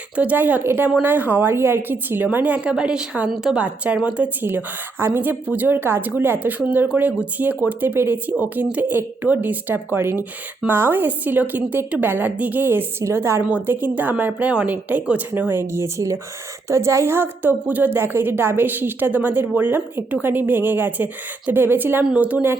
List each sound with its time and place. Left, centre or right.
0.2 s a woman's voice: right
0.6 s a woman's voice: right
13.5 s a woman's voice: right
15.4 s a woman's voice: right